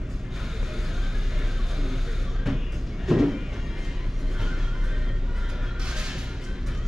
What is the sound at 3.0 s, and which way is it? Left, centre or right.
Vehicle, centre.